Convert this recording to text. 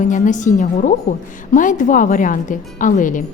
Насіння гороху має два варіанти алелі.